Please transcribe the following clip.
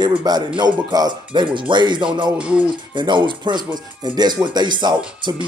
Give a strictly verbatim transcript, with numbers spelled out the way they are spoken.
Everybody know because they was raised on those rules and those principles, and that's what they sought to be.